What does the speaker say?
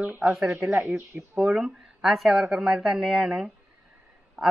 അവസരത്തിൽ ഇപ്പോഴും ആശാവർക്കർമാർ തന്നെയാണ്.